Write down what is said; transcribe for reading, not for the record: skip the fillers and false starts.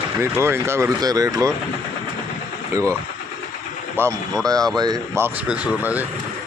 మీకు ఇంకా పెరుగుతాయి రేట్లు. ఇగో balm 150 box piece ఉన్నది.